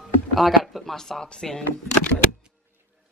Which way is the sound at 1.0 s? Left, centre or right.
Centre.